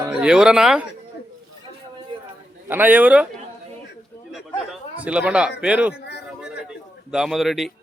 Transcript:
ఎవరన్నా అన్నా? ఎవరు? శిల్లబండ. పేరు? దామోదర్ రెడ్డి.